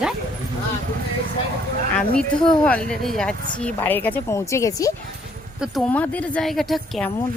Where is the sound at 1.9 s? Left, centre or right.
Centre.